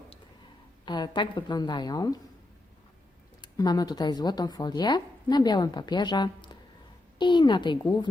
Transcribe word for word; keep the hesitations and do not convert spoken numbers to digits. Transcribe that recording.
E, tak wyglądają. Mamy tutaj złotą folię na białym papierze i na tej głównej.